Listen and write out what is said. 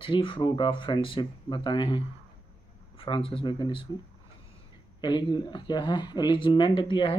Three fruit of friendship बताए हैं Francis bacon इसमें। क्या है, एलिजमेंट दिया है।